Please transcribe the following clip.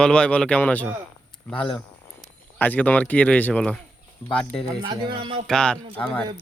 বল ভাই, বলো কেমন আছো? ভালো। আজকে তোমার কি রয়েছে বলো? বার্থডে রয়েছে আমার। কার? আমার।